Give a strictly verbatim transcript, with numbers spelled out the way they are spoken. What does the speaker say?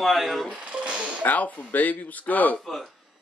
I am. Alpha, baby, what's good? Alpha.